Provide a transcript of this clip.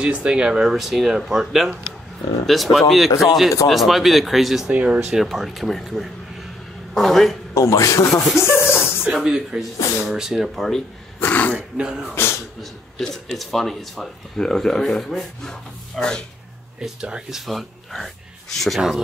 Craziest thing I've ever seen at a party. No. This might be the craziest. This might be the craziest thing I've ever seen at a party. Come here, come here. Come here. Oh my god. This might be the craziest thing I've ever seen at a party. Come here. No, no, listen, listen. It's funny. It's funny. Yeah, okay, okay. Come here, come here. All right. It's dark as fuck. All right. Shut up.